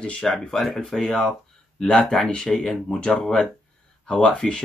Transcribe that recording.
الشعبي فالح الفياض لا تعني شيئا، مجرد هواء في.